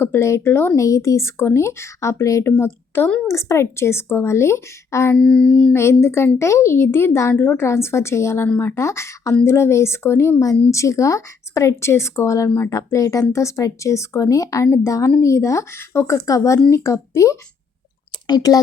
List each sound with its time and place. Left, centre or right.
0.0 s speech: left
0.8 s speech: left
5.1 s a sound: centre
5.7 s speech: left
16.1 s speech: left
18.3 s speech: left